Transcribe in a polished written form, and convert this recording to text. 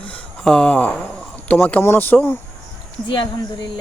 তোমা কেমন আছো? জি আলহামদুলিল্লাহ।